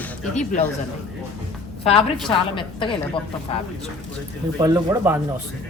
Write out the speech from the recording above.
ఇది బ్లౌజ్ అండి. ఫ్యాబ్రిక్ చాలా మెత్తగా ఇలా మొత్తం ఫ్యాబ్రిక్. మీకు పళ్ళు కూడా బాగానే వస్తుంది.